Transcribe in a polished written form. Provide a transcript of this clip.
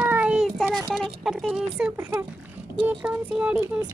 चलो कनेक्ट करते हैं। सुपर, ये कौन सी गाड़ी है?